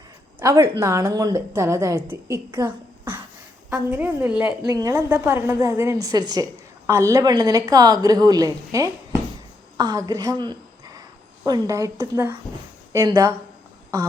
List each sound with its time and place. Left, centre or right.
0.3 s a woman's voice: centre